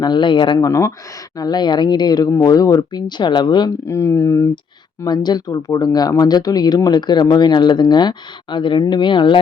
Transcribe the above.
நல்லா இறங்கணும். நல்லா இறங்கிட்டே இருக்கும்போது ஒரு பிஞ்ச் அளவு மஞ்சள் தூள் போடுங்க. மஞ்சள் தூள் இருமலுக்கு ரொம்பவே நல்லதுங்க. அது ரெண்டுமே நல்லா.